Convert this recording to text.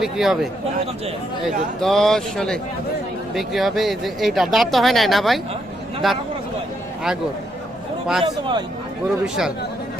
বিক্রি হবে। এই যে 10 হলে বিক্রি হবে। এই যে এইটা দাঁত তো হয় নাই না ভাই? দাঁত আগর পাঁচ গরু বিশাল।